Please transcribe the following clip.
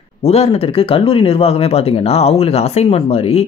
உதாரணத்திற்கு கல்லூரி நிர்வாகமே பார்த்தீங்கன்னா அவங்களுக்கு அசைன்மெண்ட் மாதிரி.